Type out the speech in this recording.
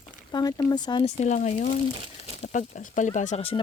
Pangit ng mansanas nila ngayon. Palibasa kasi.